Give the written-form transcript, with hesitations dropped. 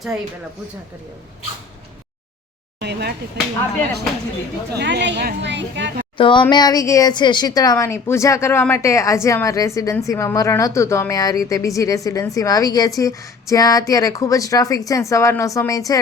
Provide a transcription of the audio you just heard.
જઈ પેલા પૂજા કરી હવે. તો અમે આવી ગયા છે શીતળામાની પૂજા કરવા માટે. આજે અમારા રેસિડેન્સીમાં મરણ હતું, તો અમે આ રીતે બીજી રેસિડેન્સીમાં આવી ગયા છીએ, જ્યાં અત્યારે ખૂબ જ ટ્રાફિક છે ને સવારનો સમય છે.